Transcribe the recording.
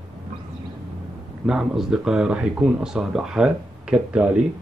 نعم أصدقائي، راح يكون أصابعها كالتالي.